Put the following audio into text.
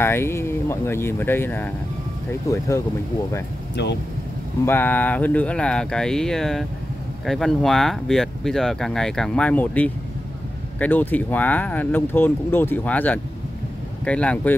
Cái mọi người nhìn vào đây là thấy tuổi thơ của mình ùa về. Đúng. Và hơn nữa là cái văn hóa Việt bây giờ càng ngày càng mai một đi. Cái đô thị hóa, nông thôn cũng đô thị hóa dần. Cái làng quê.